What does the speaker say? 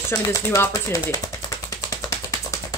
Show me this new opportunity.